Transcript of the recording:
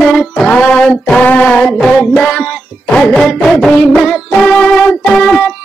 தாம் தான தனததின தாம் தாம்.